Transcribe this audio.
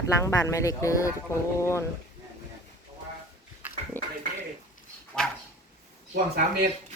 หลังบ้านแม่เล็กเด้อทุกคน กว้าง3 เมตร